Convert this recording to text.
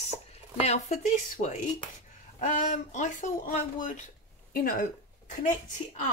Now for this week, I thought I would, you know, connect it up.